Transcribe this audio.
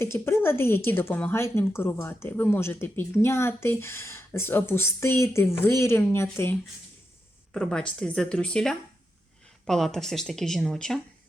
Такі прилади, які допомагають ним керувати. Ви можете підняти, опустити, вирівняти. Пробачте за трусіля. Палата все ж таки жіноча.